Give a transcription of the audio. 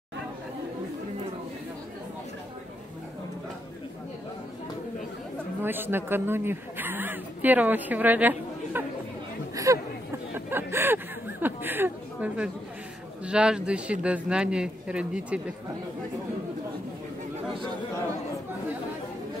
Ночь накануне 1 февраля. Жаждущий до знаний родители.